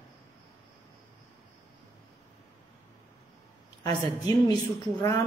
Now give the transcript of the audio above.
Aza adino misotro rano.